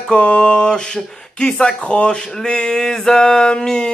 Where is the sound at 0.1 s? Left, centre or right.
Left.